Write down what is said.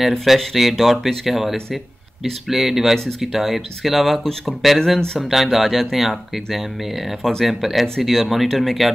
Refresh rate, dot pitch के हवाले से, डिस्प्ले डिवाइसेस की टाइप्स। इसके अलावा कुछ कंपैरिजन समटाइम्स आ जाते हैं आपके एग्जाम में। For example LCD और मॉनिटर में क्या।